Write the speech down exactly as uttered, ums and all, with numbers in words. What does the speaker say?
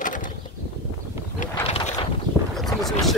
Got too much of this shit.